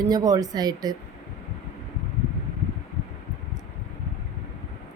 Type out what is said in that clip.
ബോൾസായിട്ട്.